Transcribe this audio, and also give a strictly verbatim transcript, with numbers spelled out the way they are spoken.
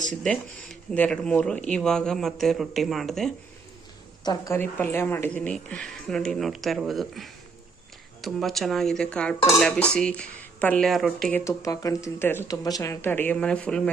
ಒಂದೆರಡು ಮೂರು. ಇವಾಗ ಮತ್ತೆ ರೊಟ್ಟಿ ಮಾಡಿದೆ. ತರಕಾರಿ ಪಲ್ಯ ಮಾಡಿದ್ದೀನಿ ನೋಡಿ, ನೋಡ್ತಾ ಇರ್ಬೋದು. ತುಂಬ ಚೆನ್ನಾಗಿದೆ ಕಾಳು ಪಲ್ಯ. ಬಿಸಿ ಪಲ್ಯ ರೊಟ್ಟಿಗೆ ತುಪ್ಪ ಹಾಕೊಂಡು ತಿಂತಾಯಿದ್ರು ತುಂಬ ಚೆನ್ನಾಗಿರುತ್ತೆ. ಅಡುಗೆ ಮನೆ ಫುಲ್.